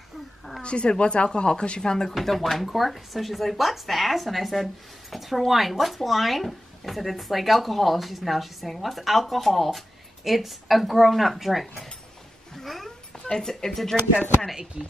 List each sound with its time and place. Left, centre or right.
0.6 s speech: left
2.1 s speech: centre
12.5 s cat: centre
13.3 s speech: centre
14.8 s speech: centre